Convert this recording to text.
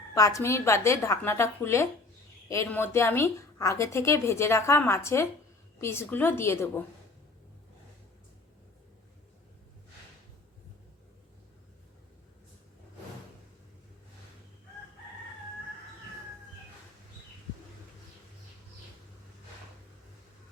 5 minute বাদে ঢাকনাটা খুলে এর মধ্যে আমি আগে থেকে ভেজে রাখা মাছের পিসগুলো দিয়ে দেবো।